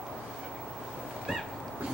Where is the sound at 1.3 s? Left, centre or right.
Centre.